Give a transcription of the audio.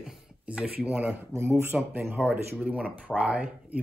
Is if you want to remove something hard that you really want to pry,